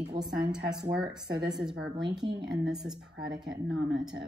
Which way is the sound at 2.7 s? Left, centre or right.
Centre.